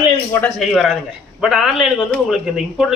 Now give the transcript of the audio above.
ஆன்லைனுக்கு போட்டால் சரி வராதுங்க. பட் ஆன்லைனுக்கு வந்து உங்களுக்கு இந்த இம்போர்ட்.